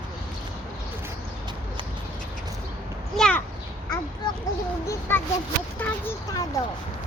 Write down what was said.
야, 아빠가 여기까지 배 타기 타도.